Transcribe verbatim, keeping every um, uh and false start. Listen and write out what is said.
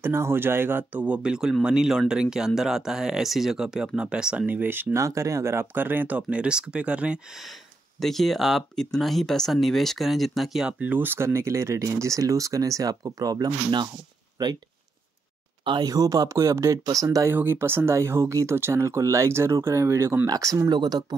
इतना हो जाएगा तो वो बिल्कुल मनी लॉन्ड्रिंग के अंदर आता है। ऐसी जगह पे अपना पैसा निवेश ना करें। अगर आप कर रहे हैं तो अपने रिस्क पे कर रहे हैं। देखिए, आप इतना ही पैसा निवेश करें जितना कि आप लूज़ करने के लिए रेडी हैं, जिसे लूज़ करने से आपको प्रॉब्लम ना हो, right. I hope आपको ये अपडेट पसंद आई होगी। पसंद आई होगी तो चैनल को लाइक ज़रूर करें, वीडियो को मैक्सिमम लोगों तक पहुँच।